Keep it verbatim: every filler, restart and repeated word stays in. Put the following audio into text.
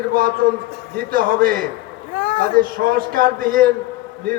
নির্বাচন দিতে হবে। কাজে সংস্কারবিহীন।